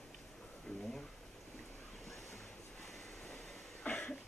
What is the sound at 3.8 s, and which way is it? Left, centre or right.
Cough, left.